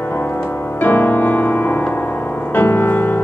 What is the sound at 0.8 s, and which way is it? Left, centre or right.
Music, left.